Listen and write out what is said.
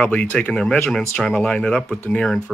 Probably taking their measurements, trying to line it up with the near infrared.